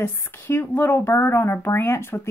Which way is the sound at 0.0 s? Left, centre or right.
Left.